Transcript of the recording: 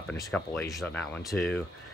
And there's a couple lasers on that one too.